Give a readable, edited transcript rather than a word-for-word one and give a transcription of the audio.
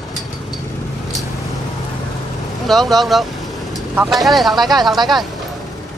Không được, không được, không được. Thọt đây cái đi, thọt đây cái, thọt đây cái.